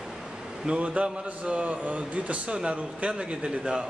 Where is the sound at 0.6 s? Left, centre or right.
Right.